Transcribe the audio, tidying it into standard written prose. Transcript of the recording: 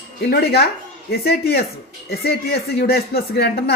ಇಲ್ಲಿ ನೋಡಿ, ಈಗ SATS UDISE plus ಗ್ರ್ಯಾಂಟನ್ನು.